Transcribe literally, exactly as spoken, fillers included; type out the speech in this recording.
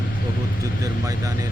উহুদ যুদ্ধের ময়দানের।